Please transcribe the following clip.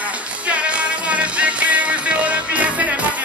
Yeah, the man, strictly we see all the people.